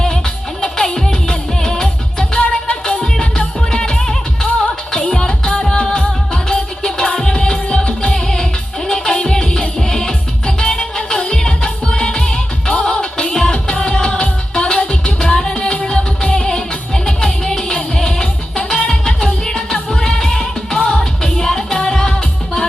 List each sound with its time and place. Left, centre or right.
0.6 s music: centre
2.4 s music: left
2.8 s music: left